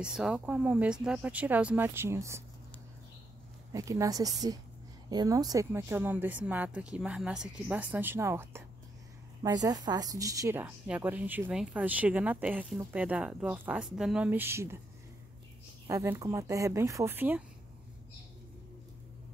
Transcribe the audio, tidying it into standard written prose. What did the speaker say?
Só com a mão mesmo dá pra tirar os matinhos. É que nasce esse... Eu não sei como é que é o nome desse mato aqui, mas nasce aqui bastante na horta. Mas é fácil de tirar. E agora a gente vem chegando na terra aqui no pé do alface, dando uma mexida. Tá vendo como a terra é bem fofinha?